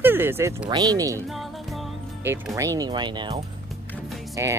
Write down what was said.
Look at this, it's raining. It's raining right now. And